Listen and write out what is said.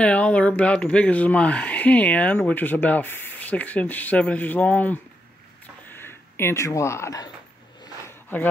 Now they're about the biggest as my hand, which is about 6 inches, 7 inches long, inch wide. I got